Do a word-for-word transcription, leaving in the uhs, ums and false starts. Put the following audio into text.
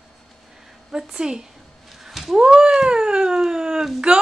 Let's see. Woo!